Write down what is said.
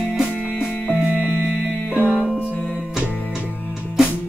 Allting.